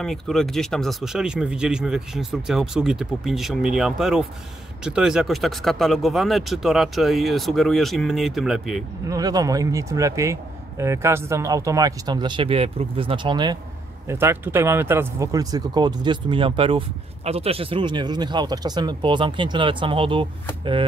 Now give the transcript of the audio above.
Które gdzieś tam zasłyszeliśmy, widzieliśmy w jakichś instrukcjach obsługi typu 50 mA. Czy to jest jakoś tak skatalogowane, czy to raczej sugerujesz im mniej, tym lepiej? No wiadomo, im mniej, tym lepiej. Każdy tam auto ma jakiś tam dla siebie próg wyznaczony. Tak, tutaj mamy teraz w okolicy około 20 mA, a to też jest różnie w różnych autach. Czasem po zamknięciu nawet samochodu.